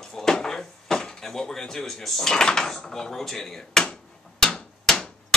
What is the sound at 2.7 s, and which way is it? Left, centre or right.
Hammer, centre.